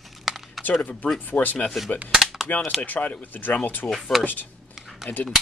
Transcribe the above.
It's sort of a brute force method, but to be honest, I tried it with the Dremel tool first and didn't.